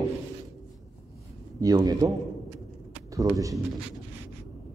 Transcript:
이용해도 들어주시는 겁니다.